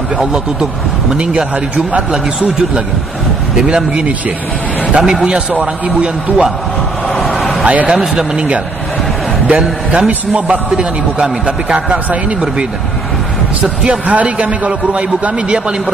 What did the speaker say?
Sampai Allah tutup, meninggal hari Jumat lagi sujud lagi. Dia bilang begini, Syekh, kami punya seorang ibu yang tua, ayah kami sudah meninggal, dan kami semua bakti dengan ibu kami, tapi kakak saya ini berbeda. Setiap hari kami kalau ke rumah ibu kami, dia paling